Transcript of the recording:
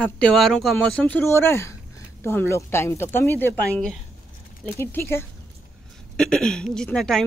अब त्योहारों का मौसम शुरू हो रहा है तो हम लोग टाइम तो कम ही दे पाएंगे, लेकिन ठीक है जितना टाइम।